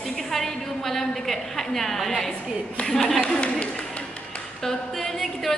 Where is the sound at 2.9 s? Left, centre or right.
Centre.